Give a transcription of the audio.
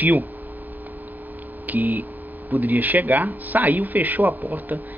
Que poderia chegar, saiu, fechou a porta.